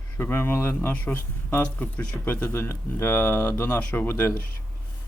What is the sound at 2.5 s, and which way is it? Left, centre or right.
Speech, left.